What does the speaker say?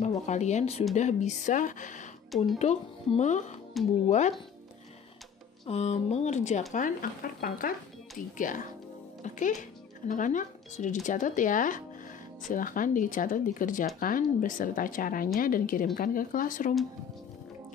Bahwa kalian sudah bisa untuk membuat, mengerjakan akar pangkat 3. Oke, anak-anak sudah dicatat ya. Silahkan dicatat, dikerjakan beserta caranya dan kirimkan ke classroom.